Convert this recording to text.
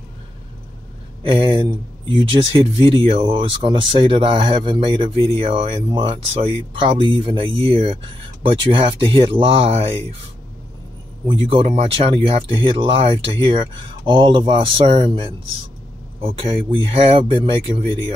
And you just hit video. It's going to say that I haven't made a video in months or probably even a year, but you have to hit live. When you go to my channel, you have to hit live to hear all of our sermons. Okay, we have been making videos.